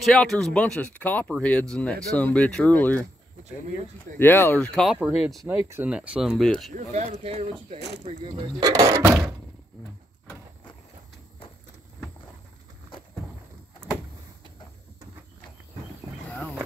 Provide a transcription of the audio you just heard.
Watch out, there's a bunch of copperheads in that sumbitch earlier. Yeah, there's copperhead snakes in that sumbitch. You're a fabricator, what you think? It looks pretty good back there.